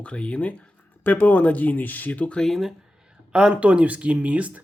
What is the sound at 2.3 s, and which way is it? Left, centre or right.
Speech, centre.